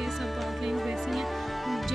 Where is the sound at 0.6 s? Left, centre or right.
Centre.